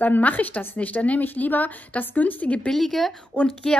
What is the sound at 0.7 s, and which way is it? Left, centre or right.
A woman's voice, left.